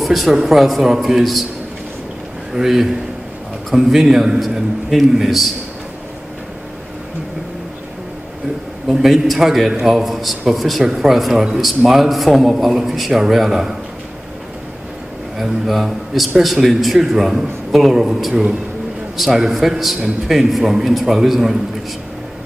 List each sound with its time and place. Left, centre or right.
0.0 s a man's voice: centre
2.5 s a man's voice: centre
8.8 s a man's voice: centre
15.3 s a man's voice: centre